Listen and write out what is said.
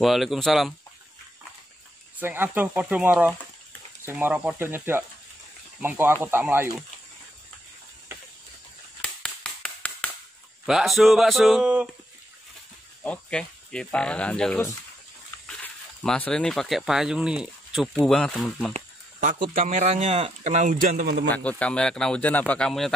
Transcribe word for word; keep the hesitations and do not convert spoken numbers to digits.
Waalaikumsalam. Sing adoh padha mara, sing mara padha nyedak. Mengko aku tak mlayu. Bakso, bakso. Oke, kita Oke, lanjut. Fokus. Mas Rini pakai payung nih, cupu banget teman-teman. Takut kameranya kena hujan teman-teman. Takut kamera kena hujan apa kamunya?